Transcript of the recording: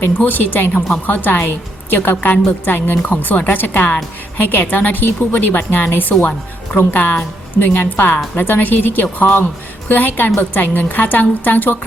เป็นผู้ชี้แจงทำความเข้าใจ เกี่ยวกับการเบิกจ่ายเงินของส่วนราชการ ให้แก่เจ้าหน้าที่ผู้ปฏิบัติงานในส่วน โครงการ หน่วยงานฝาก และเจ้าหน้าที่ที่เกี่ยวข้อง เพื่อให้การเบิกจ่ายเงินค่าจ้างลูกจ้างชั่วค